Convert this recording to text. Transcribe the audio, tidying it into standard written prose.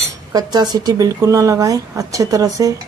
कच्चा सीटी बिल्कुल ना लगाएं, अच्छे तरह से।